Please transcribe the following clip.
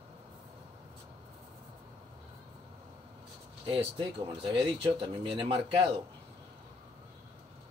Este, como les había dicho, también viene marcado.